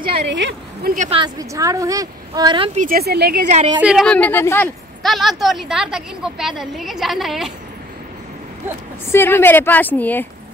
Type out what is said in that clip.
जा रहे हैं, उनके पास भी झाड़ू है और हम पीछे से लेके जा रहे हैं। कल अब तोलीधार तक इनको पैदल लेके जाना है। सिर्फ मेरे पास नहीं है।